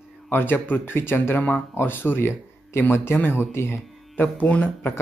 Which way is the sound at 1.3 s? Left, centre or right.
Left.